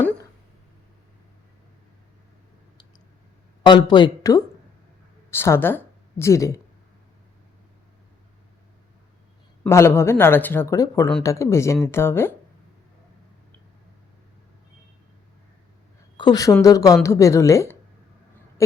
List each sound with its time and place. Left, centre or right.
3.7 s speech: centre
9.6 s a woman's voice: centre
16.1 s a woman's voice: centre